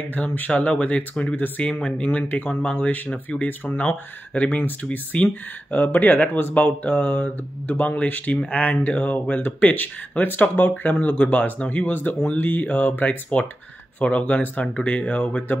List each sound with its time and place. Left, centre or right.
0.1 s speech: left